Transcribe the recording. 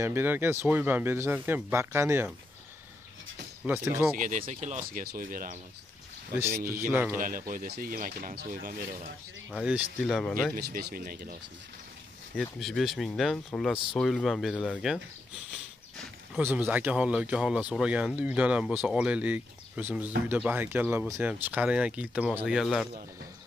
Ham berar ekan, so'yib ham berishar ekan, baqani ham. Xullas, telefon Kilosiga desa, kilosiga so'yib beramiz. Eshitib 20 kilolik qo'y desa, 20 kiloni so'yib ham beraveramiz. Ha, eshitdinglar mana. 75 mingdan kilosiga. 75 mingdan, xullas, so'yilib ham berilar ekan. O'zimiz akaxonlar, ukaxonlar so'ragandi, uydan ham bo'lsa olaylik, o'zimizni uyda bahakallar bo'lsa ham chiqaring aka, iltimos deganlar.